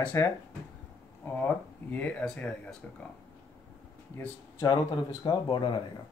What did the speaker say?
ऐसे है और ये ऐसे आएगा इसका काम, ये चारों तरफ इसका बॉर्डर आएगा।